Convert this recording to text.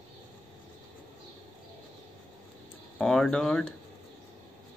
Ordered.